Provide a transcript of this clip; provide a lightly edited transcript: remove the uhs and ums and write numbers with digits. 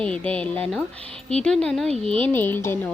ಇದೆ ಎಲ್ಲನೂ. ಇದು ನಾನು ಏನು ಹೇಳ್ದೆ.